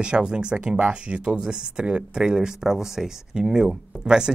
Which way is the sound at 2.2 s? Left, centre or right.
Centre.